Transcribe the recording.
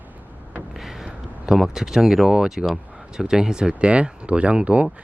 도막 측정기로 지금 측정했을 때 도장도